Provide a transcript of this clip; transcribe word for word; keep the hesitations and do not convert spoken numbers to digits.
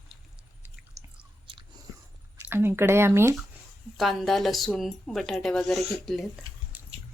आणि इकडे आम्ही कांदा, लसूण, बटाटे वगैरे घेतलेत.